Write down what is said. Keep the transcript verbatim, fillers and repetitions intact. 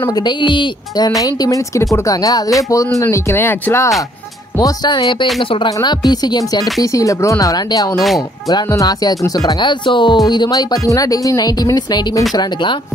நமக்கு daily ninety minutes கிட்ட கொடுக்காங்க, அதுவே போதும்னு நினைக்கிறேன். ஆக்சுவலாக மோஸ்ட்டாக நிறைய பேர் என்ன சொல்கிறாங்கன்னா, பிசி கேம்ஸ் என்கிட்ட பிசி இல்லை ப்ரோ, நான் விளாண்டே ஆகணும், விளாடணும்னு ஆசையாக இருக்குன்னு சொல்கிறாங்க. ஸோ இது மாதிரி பார்த்தீங்கன்னா daily ninety minutes ninety minutes விளாண்டுக்கலாம்.